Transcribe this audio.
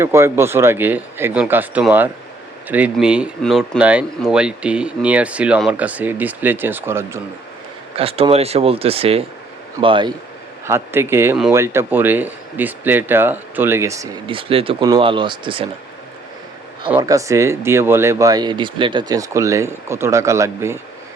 কয়েক বছর আগে একজন customer Redmi note 9 মোবাইলটি নিয়ে আসছিল আমার কাছে ডিসপ্লে চেঞ্জ করার জন্য। কাস্টমার এসে বলতেছে, ভাই, হাত থেকে মোবাইলটা পড়ে ডিসপ্লেটা চলে গেছে, ডিসপ্লেতে কোনো আলো আসতেছে না। আমার কাছে দিয়ে বলে, ভাই, এই ডিসপ্লেটা চেঞ্জ করলে কত টাকা লাগবে?